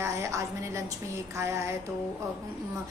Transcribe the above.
है, आज मैंने लंच में ये खाया है, तो।